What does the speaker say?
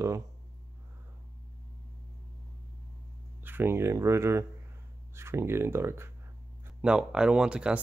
So screen getting brighter, screen getting dark. Now I don't want to